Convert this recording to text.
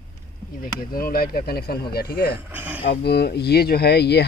ये देखिए दोनों लाइट का कनेक्शन हो गया, ठीक है। अब ये जो है ये।